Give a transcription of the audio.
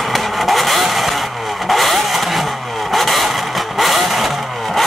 (no speech)